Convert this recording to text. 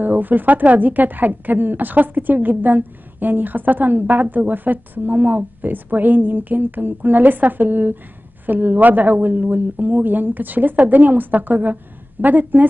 وفي الفترة دي كان أشخاص كتير جدا، يعني خاصة بعد وفاة ماما بأسبوعين يمكن، كنا لسه في الوضع والأمور، يعني ما كانتش لسه الدنيا مستقرة. بدت ناس.